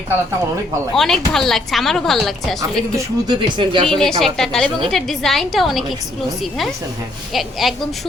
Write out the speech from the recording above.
কালারটা আমার অনেক ভালো লাগে। অনেক ভালো লাগছে, আমারও ভালো লাগছে আসলে। আপনি কিন্তু শুরুতে দেখছেন যে আসলে গ্রিন এসে একটা কালার, এবং এটা ডিজাইনটা অনেক এক্সক্লুসিভ। হ্যাঁ, দেখছেন, হ্যাঁ। একদম।